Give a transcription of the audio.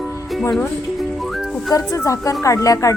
म्हणून कुकरचं झाकण काढल्या काढल्या.